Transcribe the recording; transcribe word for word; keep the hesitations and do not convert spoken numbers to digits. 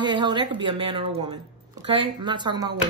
Head hoe, that could be a man or a woman. Okay? I'm not talking about women.